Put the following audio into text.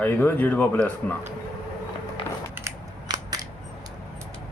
5 జీడిపప్పులు వేసుకున్నాం.